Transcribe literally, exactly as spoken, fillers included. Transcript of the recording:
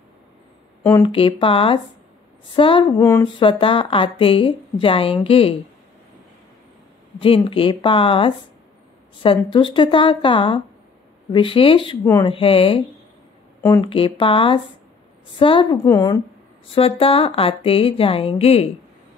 उनके पास सर्व गुण स्वतः आते जाएंगे। जिनके पास संतुष्टता का विशेष गुण है, उनके पास सर्व गुण स्वतः आते जाएंगे।